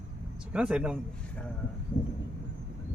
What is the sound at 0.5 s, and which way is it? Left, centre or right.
Speech, centre.